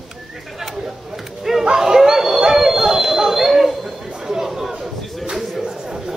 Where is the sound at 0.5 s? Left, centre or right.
Centre.